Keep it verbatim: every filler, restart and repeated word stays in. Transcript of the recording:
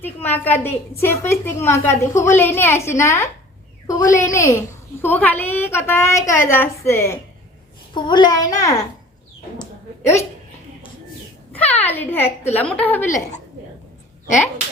মাকা দি, সেপিস্টিক মাকা দি। ফুবু লেনে আসি না, ফুবু লেনে, ফুবু খালি কথাই কয়ে যাচ্ছে, ফুবু লাই না। ওই খালি ঢেক তোলা মোটা হবে। হ্যাঁ।